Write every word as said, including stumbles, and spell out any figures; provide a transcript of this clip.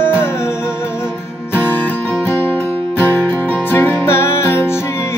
To my